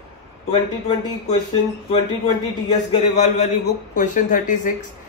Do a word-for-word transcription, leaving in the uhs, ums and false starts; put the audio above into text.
Twenty twenty question, twenty twenty T S Grewal वाली book, question thirty six.